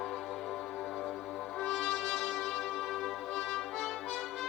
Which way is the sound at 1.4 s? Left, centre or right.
Centre.